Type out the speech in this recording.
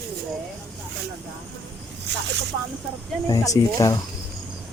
Ito pa masarap yan eh. Ay, sitaw.